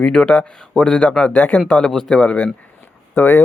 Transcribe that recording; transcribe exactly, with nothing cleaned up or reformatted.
ভিডিওটা ওটা যদি আপনারা দেখেন তাহলে বুঝতে পারবেন। তো এই।